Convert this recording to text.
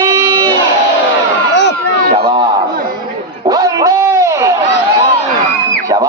शाबास. वंदे. शाबास.